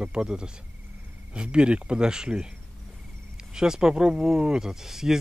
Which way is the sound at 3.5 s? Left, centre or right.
Centre.